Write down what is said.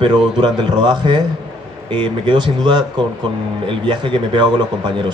Pero durante el rodaje me quedo sin duda con el viaje que me he pegado con los compañeros.